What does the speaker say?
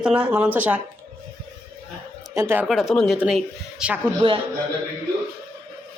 না মালঞ্চ শাক এনতে আর কয়টা তুলুন যেত না, এই শাক উঠবো।